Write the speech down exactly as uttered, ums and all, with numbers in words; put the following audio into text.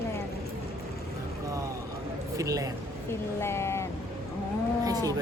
แลนด์ แล้วก็ฟินแลนด์ ฟินแลนด์อ๋อ ให้สี่